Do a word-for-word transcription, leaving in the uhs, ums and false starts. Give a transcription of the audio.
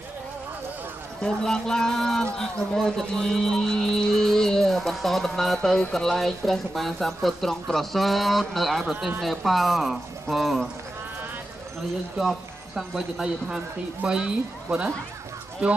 សូមឡើងឡានអនុមោទនាបន្តដំណើរទៅកន្លែងព្រះសម្មាសម្ពុទ្ធទ្រង់ប្រសូតនៅឯប្រទេសនេប៉ាល់បងហើយយើងជាប់សង្វេជនីយដ្ឋានទីបីបងណា។